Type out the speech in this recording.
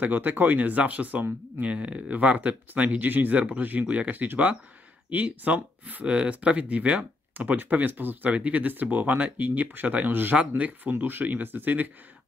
tego te coiny zawsze są warte co najmniej 10 zer po przecinku jakaś liczba i są sprawiedliwie, bądź w pewien sposób sprawiedliwie dystrybuowane i nie posiadają żadnych funduszy inwestycyjnych.